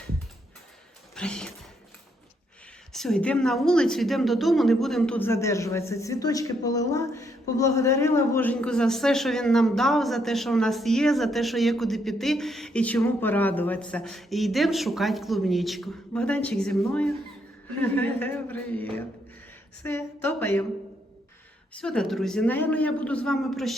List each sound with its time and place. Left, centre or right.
1.1 s a sound: centre
2.9 s a woman's voice: centre
21.7 s a woman's voice: centre